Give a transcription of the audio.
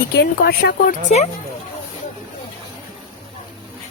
Chicken কষা করছে।